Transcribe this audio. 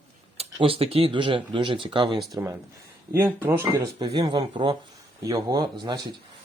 Ось такий дуже-дуже цікавий інструмент. І трошки розповім вам про його, значить,